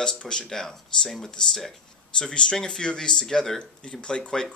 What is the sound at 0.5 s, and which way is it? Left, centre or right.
Speech, centre.